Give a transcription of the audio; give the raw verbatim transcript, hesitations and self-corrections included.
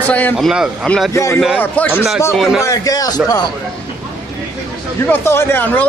Saying? I'm not. I'm not doing that. yeah, you are. Plus, you're I'm not doing that. smoking by a gas No. pump. You're gonna throw it down, really?